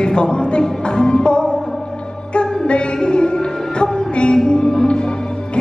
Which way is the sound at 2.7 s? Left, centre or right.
Left.